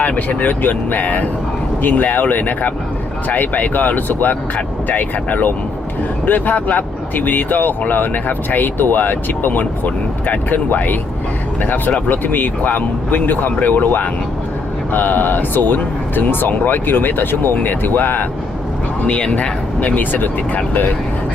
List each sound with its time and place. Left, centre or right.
0.0 s speech: left
19.0 s speech: left
20.0 s speech: left